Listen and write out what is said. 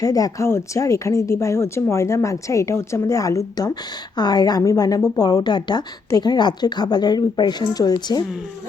দেখা হচ্ছে। আর এখানে দিদিভাই হচ্ছে ময়দা মাখছে, এটা হচ্ছে আমাদের আলুর দম, আর আমি বানাবো পরোটাটা। তো এখানে রাত্রে খাবারের প্রিপারেশন চলছে।